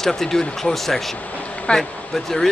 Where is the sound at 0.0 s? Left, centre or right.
Centre.